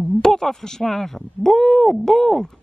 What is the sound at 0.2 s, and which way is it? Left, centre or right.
A woman's voice, centre.